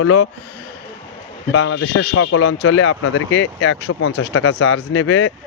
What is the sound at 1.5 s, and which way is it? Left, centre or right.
Speech, left.